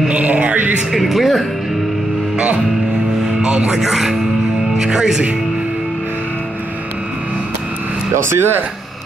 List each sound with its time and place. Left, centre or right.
0.1 s music: right
0.9 s speech: centre
3.4 s speech: right
3.7 s speech: centre
8.3 s speech: right